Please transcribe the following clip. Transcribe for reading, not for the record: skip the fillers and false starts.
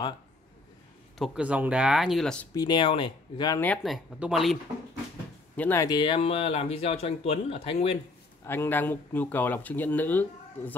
Thuộc cái dòng đá như là Spinel này, Garnet này và Tourmaline. Nhẫn này thì em làm video cho anh Tuấn ở Thái Nguyên. Anh đang nhu cầu làm chiếc nhẫn nữ.